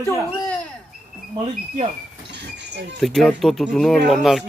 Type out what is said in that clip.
Tag kis no tua tus no los nag.